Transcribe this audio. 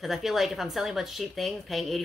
Because I feel like if I'm selling a bunch of cheap things, paying